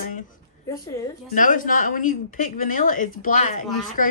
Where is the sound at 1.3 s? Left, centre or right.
Left.